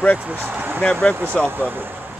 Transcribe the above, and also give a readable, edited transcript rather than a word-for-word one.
Breakfast. You can have breakfast off of it.